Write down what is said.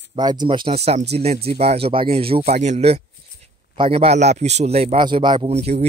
Bagay dimanch lan, samdi, lendi, bagay sa yo pa gen jou, pa gen lè. Pa gen bagay lapli, solèy, bagay sa yo bagay pou moun ki rich.